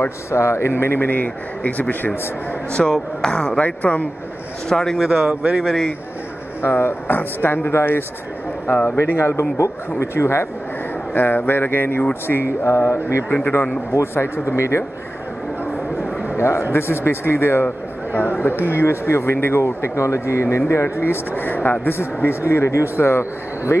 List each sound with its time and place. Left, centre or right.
0.3 s speech: left
2.7 s speech: centre
3.6 s speech: left
4.6 s speech: centre
5.1 s speech: right
5.6 s speech: centre
6.6 s speech: left
11.1 s speech: left
12.6 s speech: left
13.3 s speech: left
14.1 s speech: left
16.3 s speech: left
16.7 s speech: left
21.4 s speech: left